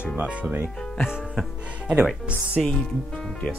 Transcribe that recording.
Too much for me. Anyway, seed, oh dear,